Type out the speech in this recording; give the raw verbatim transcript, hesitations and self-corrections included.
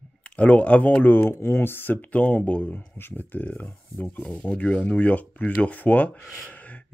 Alors avant le onze septembre, je m'étais donc rendu à New York plusieurs fois.